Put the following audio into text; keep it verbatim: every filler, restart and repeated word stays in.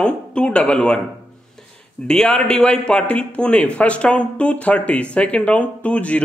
Round two double one. D R D Y Patil Pune, first round two thirty, second round two zero.